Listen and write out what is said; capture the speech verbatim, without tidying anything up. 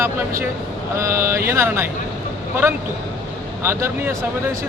आपला विषय अ, येणार नाही. परंतु आदरणीय संवेदनशील.